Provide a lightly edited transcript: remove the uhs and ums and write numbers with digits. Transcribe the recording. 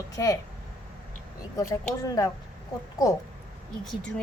이렇게 이것에 꽂고 이 기둥에.